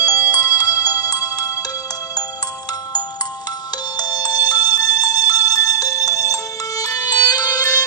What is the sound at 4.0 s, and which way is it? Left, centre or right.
Music, left.